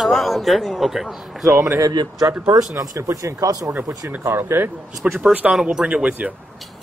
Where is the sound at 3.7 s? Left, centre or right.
Right.